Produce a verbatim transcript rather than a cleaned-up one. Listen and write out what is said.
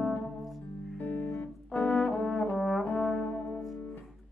(no speech)